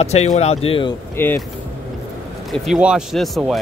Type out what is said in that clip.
I'll tell you what I'll do. If you wash this away,